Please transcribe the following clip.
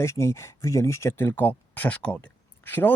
Wcześniej widzieliście tylko przeszkody.